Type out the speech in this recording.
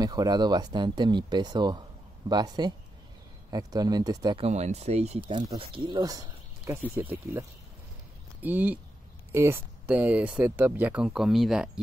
Mejorado bastante mi peso base. Actualmente está como en 6 y tantos kilos, casi 7 kilos. Y este setup ya con comida.